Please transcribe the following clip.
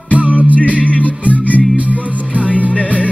Party. She was kindness.